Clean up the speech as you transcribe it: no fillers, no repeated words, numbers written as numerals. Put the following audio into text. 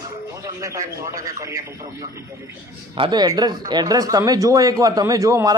હું તમને સાહેબ 100% કરી આપું પ્રોબ્લેમ. હા, તો એડ્રેસ તમે જુઓ એકવાર, તમે જુઓ મારા.